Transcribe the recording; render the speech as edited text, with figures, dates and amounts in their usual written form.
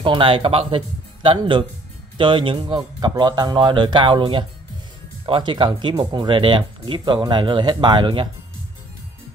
Con này các bác có thể đánh được chơi những cặp loa Tannoy đời cao luôn nha. Các bác chỉ cần kiếm một con rề đèn ghép vào con này nữa là hết bài luôn nha.